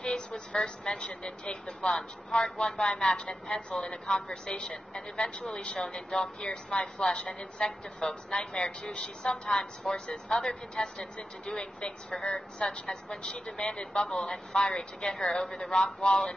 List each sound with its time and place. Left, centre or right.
0.5 s a woman's voice: centre
2.5 s a woman's voice: left
10.2 s a woman's voice: centre
13.7 s a woman's voice: left
14.0 s a woman's voice: centre